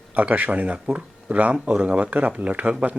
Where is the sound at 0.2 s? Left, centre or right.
Right.